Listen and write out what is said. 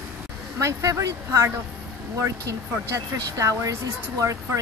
My favorite part of working for Jet Fresh Flowers is to work for